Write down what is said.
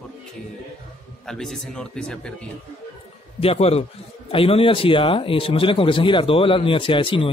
Porque tal vez ese norte se ha perdido. De acuerdo. Hay una universidad, estuvimos en el Congreso en Girardot, la Universidad de Sinú.